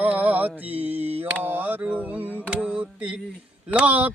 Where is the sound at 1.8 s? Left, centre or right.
Right.